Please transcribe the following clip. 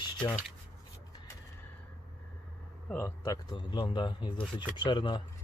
O, tak to wygląda, jest dosyć obszerna.